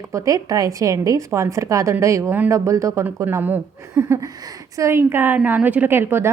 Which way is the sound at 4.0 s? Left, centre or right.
Right.